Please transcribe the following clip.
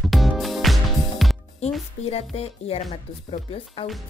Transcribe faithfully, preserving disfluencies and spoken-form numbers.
Inspírate y arma tus propios outfits.